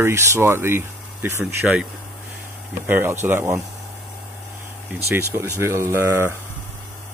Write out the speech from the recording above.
Very slightly different shape. Compare it up to that one. You can see it's got this little